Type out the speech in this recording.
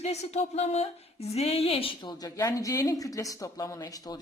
Kütlesi toplamı Z'ye eşit olacak. Yani C'nin kütlesi toplamına eşit olacak.